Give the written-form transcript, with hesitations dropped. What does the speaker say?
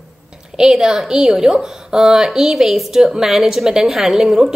ഏത്? ഈ ഒരു e waste management and handling rule.